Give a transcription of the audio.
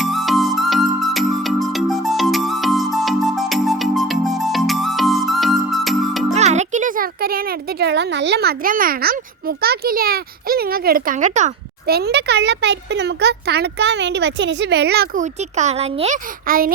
നമ്മൾ 1/2 കിലോ ശർക്കരയാണ് എടുത്തിട്ടുള്ളത്. നല്ല മധുരം വേണം. 3/4 കിലോ നിങ്ങൾക്ക് എടുക്കാം കേട്ടോ. വെന്ത കടലപ്പരിപ്പ് നമുക്ക് തണുക്കാൻ വേണ്ടി വെച്ചതിന് ശേഷം വെള്ളമൊക്കെ ഊറ്റി കളഞ്ഞ് അതിനെ.